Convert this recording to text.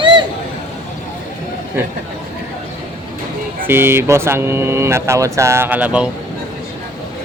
Si boss ang natawad sa kalabaw.